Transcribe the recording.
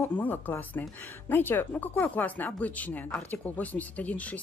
Мыло классное. Знаете, ну какое классное? Обычное. Артикул 8160.